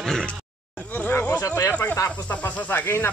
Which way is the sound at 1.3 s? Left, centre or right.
Left.